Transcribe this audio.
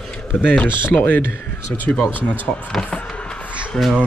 But they're just slotted, so two bolts on the top for the shroud.